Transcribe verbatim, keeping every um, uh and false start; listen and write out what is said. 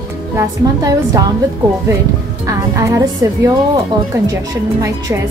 Last month I was down with COVID and I had a severe uh, congestion in my chest.